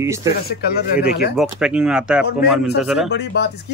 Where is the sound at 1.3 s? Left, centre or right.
Centre.